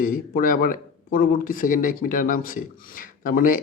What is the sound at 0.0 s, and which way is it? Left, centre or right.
Speech, left.